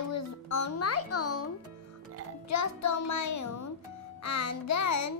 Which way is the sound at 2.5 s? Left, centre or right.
Left.